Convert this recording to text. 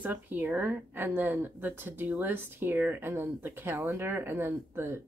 Up here, and then the to-do list here, and then the calendar, and then the